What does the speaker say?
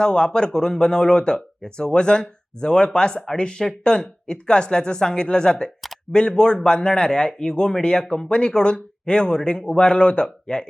वापर करून बनवलं होतं. याचं वजन जवळपास 250 टन इतकं असल्याचं सांगितलं जातंय. बिलबोर्ड बांधणाऱ्या इगो मीडिया कंपनीकडून हे होर्डिंग उभारलं होतं. या.